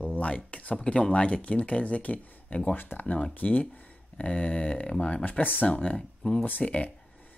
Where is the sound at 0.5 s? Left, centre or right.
Left.